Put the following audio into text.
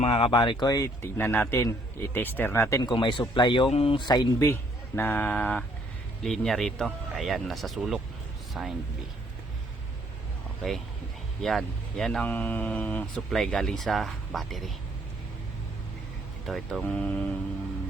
Mga kapare ko, tignan natin, i-tester natin kung may supply yung sign B na linya rito. Ayan, nasa sulok, sign B. Okay, yan ang supply galing sa battery. Itong